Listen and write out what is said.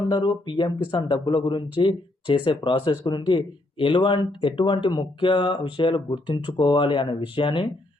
అందరూ పిఎం కిసాన్ డబ్బుల గురించి చేసే ప్రాసెస్ గురించి ఎటువంటి ముఖ్య విషయాలు గుర్తుంచుకోవాలి అనే విషయాన్ని.